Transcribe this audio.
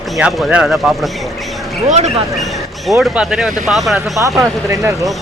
ஞாபகம் வந்து அதான் பாபநாசம். போர்டு பார்த்தோம். போர்டு பார்த்தோன்னே வந்து பாபநாசம். பாபநாசத்தில் என்ன இருக்கும்?